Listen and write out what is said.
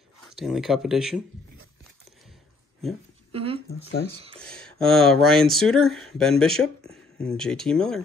Stanley Cup edition. Yeah, that's nice. Ryan Suter, Ben Bishop, and JT Miller.